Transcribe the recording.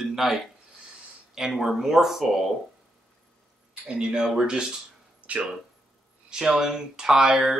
Night, and we're more full, and you know, we're just chilling, tired.